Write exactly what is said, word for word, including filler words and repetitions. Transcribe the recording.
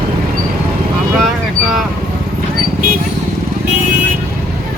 আমরা একটা।